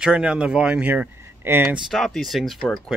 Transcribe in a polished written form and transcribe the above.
Turn down the volume here and stop these things for a quick.